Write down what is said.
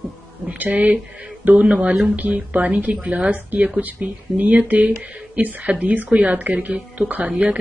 चाहे दो नवालों की, पानी के गिलास की या कुछ भी, नियत इस हदीस को याद करके तो खा लिया।